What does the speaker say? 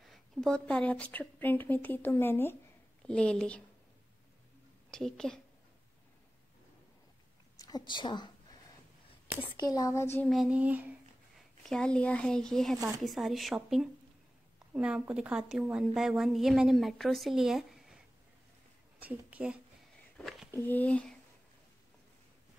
बहुत प्यारे abstract print में थी तो मैंने ले ली, ठीक है। अच्छा, इसके अलावा जी मैंने क्या लिया है, ये है बाकी सारी शॉपिंग, मैं आपको दिखाती हूँ one by one. ये मैंने मेट्रो से लिया है, ठीक है। ये।